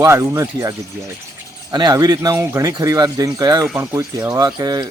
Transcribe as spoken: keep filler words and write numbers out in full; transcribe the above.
આવ્યું નથી આ જગ્યાએ. અને આવી રીતના હું ઘણી ખરી વાર જઈને કહી આવ્યો, પણ કોઈ કહેવા કે.